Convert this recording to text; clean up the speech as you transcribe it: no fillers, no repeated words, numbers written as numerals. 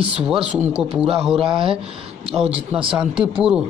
वर्ष उनको पूरा हो रहा है और जितना शांतिपूर्ण।